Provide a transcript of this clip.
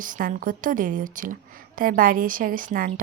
স্নান করতেও দেরি হচ্ছিলো, তাই বাড়ি এসে আগে স্নানটা।